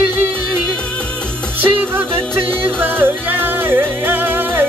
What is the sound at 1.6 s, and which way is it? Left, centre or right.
Music, right.